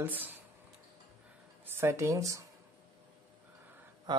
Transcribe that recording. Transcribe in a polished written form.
Settings.